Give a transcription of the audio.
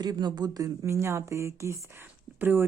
Потрібно буде міняти якісь пріоритети.